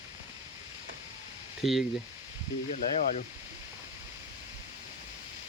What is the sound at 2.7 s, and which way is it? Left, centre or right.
Speech, left.